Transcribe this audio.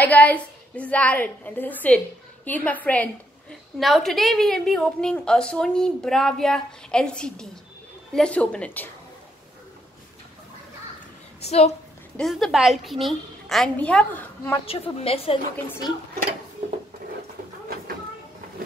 Hi guys, this is Aaron and this is Sid. He's my friend. Now today we will be opening a Sony Bravia LCD. Let's open it. So this is the balcony and we have much of a mess as you can see.